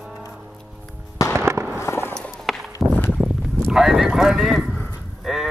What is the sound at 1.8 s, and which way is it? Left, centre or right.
Fireworks, left.